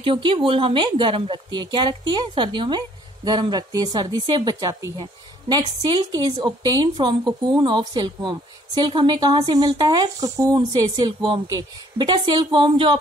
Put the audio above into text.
क्योंकि वुल हमें गर्म रखती है। क्या रखती है? सर्दियों में गर्म रखती है, सर्दी से बचाती है। Next, silk is obtained from cocoon of silkworm. Silk हमें कहाँ से मिलता है? कोकून से, सिल्क वॉर्म के। बेटा सिल्क वॉर्म जो